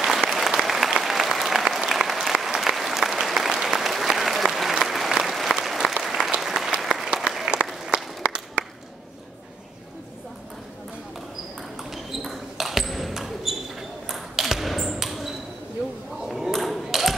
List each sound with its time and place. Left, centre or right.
0.0 s applause: centre
7.9 s a sound: right
11.7 s ping: centre